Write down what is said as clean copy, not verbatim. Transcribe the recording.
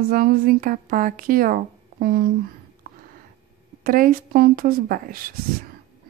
Nós vamos encapar aqui, ó, com 3 pontos baixos.